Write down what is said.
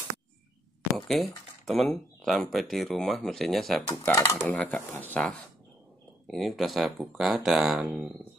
Oke teman, sampai di rumah mesinnya saya buka karena agak basah. Ini udah saya buka dan